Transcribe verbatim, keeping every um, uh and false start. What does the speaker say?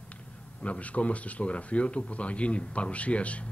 Να βρισκόμαστε στο γραφείο του που θα γίνει παρουσίαση.